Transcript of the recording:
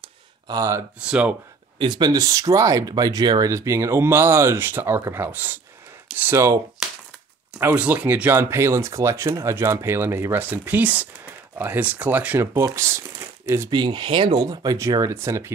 So it's been described by Jared as being an homage to Arkham House. So I was looking at John Palin's collection. John Palin, may he rest in peace. His collection of books is being handled by Jared at Centipede.